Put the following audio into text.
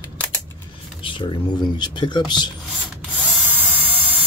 Start removing these pickups.